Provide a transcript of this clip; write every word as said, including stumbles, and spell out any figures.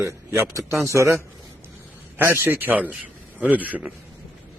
Yaptıktan sonra her şey kârdır. Öyle düşünün.